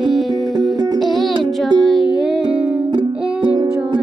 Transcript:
Enjoy it, enjoy.